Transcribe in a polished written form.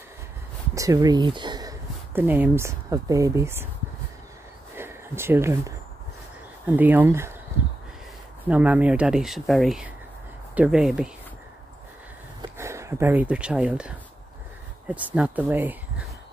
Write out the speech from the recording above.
To read the names of babies and children and the young. No mammy or daddy should bury their baby or bury their child. It's not the way.